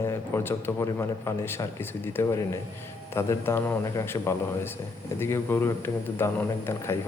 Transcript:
পর্যাপ্ত পরিমাণে পানি সার কিছু দিতে পারি নাই, তাদের ধানও অনেকাংশে ভালো হয়েছে। এদিকে গরু একটা কিন্তু ধান অনেক ধান খাই।